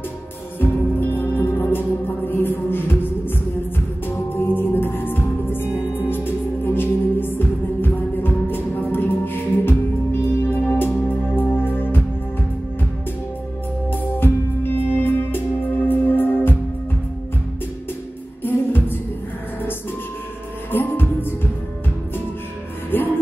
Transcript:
Разобран по датам, по новым, по грифам, жизнь и смерть, крутой поединок, с памяти смерти лишь призрак кончины, не сыграна львами роль первопричины. Я люблю тебя, слышишь? Я люблю тебя, видишь? Я